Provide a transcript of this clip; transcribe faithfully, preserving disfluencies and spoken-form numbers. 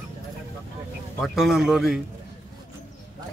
పట్టణంలోని.